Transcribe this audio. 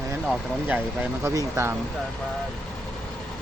งั้นออกถนนใหญ่ไปมันก็วิ่งตาม ใหญ่ไป